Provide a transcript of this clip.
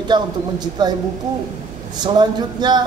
Untuk mencintai buku. Selanjutnya.